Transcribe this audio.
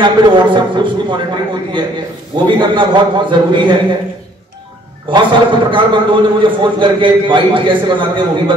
यहाँ पे जो व्हाट्सएप ग्रुप्स की मॉनिटरिंग होती है वो भी करना बहुत जरूरी है। बहुत सारे पत्रकार बंधुओं ने मुझे फोन करके बाइट कैसे बनाते हैं वो भी।